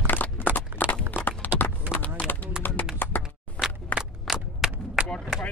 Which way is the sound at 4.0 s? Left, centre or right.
Centre.